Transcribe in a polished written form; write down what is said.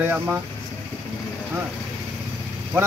ᱫᱟᱲᱮᱭᱟᱜ ᱢᱟ᱾ ᱦᱮᱸ᱾